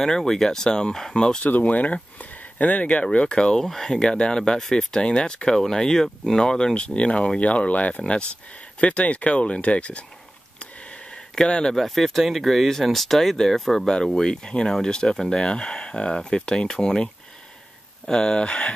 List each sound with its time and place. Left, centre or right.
0.0 s speech: centre
1.4 s speech: left
10.6 s a sound: left
11.7 s speech: centre